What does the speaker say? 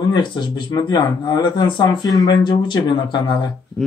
Nie chcesz być medialny, ale ten sam film będzie u ciebie na kanale.